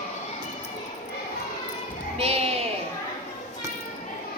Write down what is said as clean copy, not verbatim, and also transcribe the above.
બે.